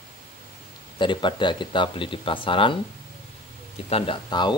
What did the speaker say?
Daripada kita beli di pasaran, kita tidak tahu.